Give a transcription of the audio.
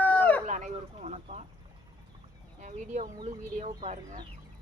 உறவுகள் அனைவருக்கும் வணக்கம். என் வீடியோ முழு வீடியோவை பாருங்கள்.